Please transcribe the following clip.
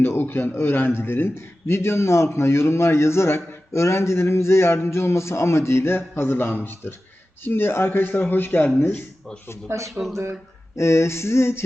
Okuyan öğrencilerin videonun altına yorumlar yazarak öğrencilerimize yardımcı olması amacıyla hazırlanmıştır. Şimdi arkadaşlar hoş geldiniz. Hoş bulduk. Hoş bulduk. Sizin için